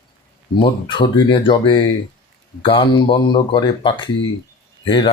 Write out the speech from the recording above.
মধ্যদিনে যবে গান বন্ধ করে পাখি, হে।